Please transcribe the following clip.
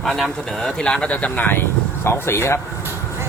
มานำเสนอที่ร้านก็จะจำหน่าย 2 สีนะครับ